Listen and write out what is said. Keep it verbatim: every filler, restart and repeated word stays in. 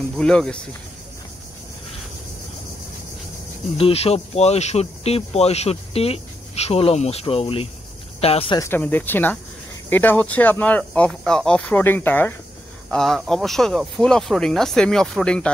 ভুলেও গেছি। দুশো পঁয়ষট্টি পঁয়ষট্টি ষোলো most probably. Tyre সাইজটা আমি দেখছি না। এটা হচ্ছে আপনার of off-roading tyre, অবশ্য ফুল অফরোডিং না, semi off-roading tyre.